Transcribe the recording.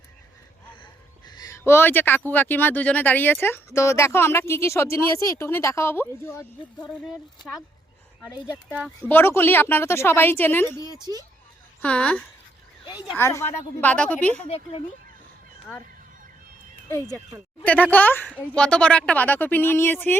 ওই যে কাকু কাকিমা দুজনে দাঁড়িয়ে আছে। তো দেখো আমরা কি কি সবজি নিয়েছি একটুখানি দেখো বাবু। এই যে অদ্ভুত ধরনের শাক, আর এই যে একটা বড় কলি, আপনারা তো সবাই চেনেন। দিয়েছি। হ্যাঁ, এই যে আর বাঁধাকপি, বাঁধাকপি। দেখলেনি। আর এই যে একটা দেখো কত বড় একটা বাঁধাকপি নিয়ে নিয়েছি।